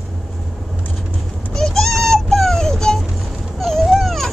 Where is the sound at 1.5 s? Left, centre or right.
Centre.